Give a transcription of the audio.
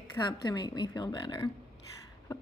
Cup to make me feel better.